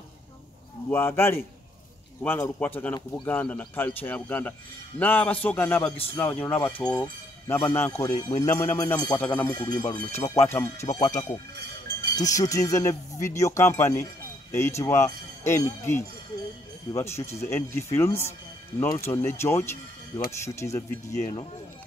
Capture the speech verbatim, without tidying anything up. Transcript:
Lwagale kubanga lukwatagana ku Buganda na culture ya Buganda, n'Abasoga n'Abagisu n'Abanyoro n'Abatooro n'Abanankole, mwenna mwenna mwenna mukwataganamu ku luyimba luno, kibakwatako. Tushutinze ne video company eyitibwa N G, be batushutinze, N G Films, Norton ne George be batushutinze video eno.